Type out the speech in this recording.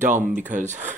Dumb because